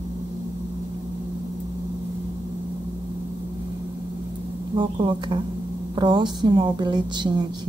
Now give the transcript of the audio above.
Vou colocar próximo ao bilhetinho aqui.